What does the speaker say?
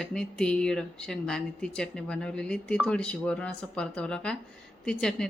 चटणी, तीळ, शेंगदाणे, ती चटणी बनवलेली, ती थोडीशी वरून असं परतवलं का ती चटणी.